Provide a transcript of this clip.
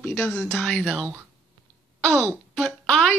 He doesn't die, though. Oh, but I